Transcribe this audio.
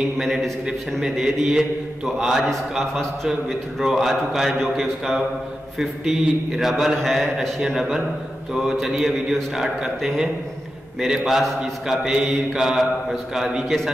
Link मैंने description में दे दी है। तो आज इसका फर्स्ट विथड्रॉ आ चुका है जो कि उसका 50 रबल है, रशियन रबल। तो चलिए वीडियो स्टार्ट करते हैं। मेरे पास इसका पे का उसका वीके।